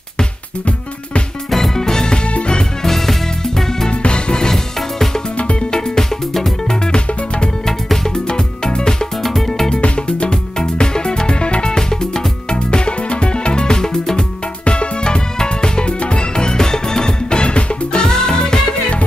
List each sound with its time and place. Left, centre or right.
1.5 s music: centre
2.3 s music: left
2.8 s music: centre
3.9 s music: left
5.4 s music: left
5.7 s music: centre
9.2 s music: centre
9.7 s music: left
14.6 s music: left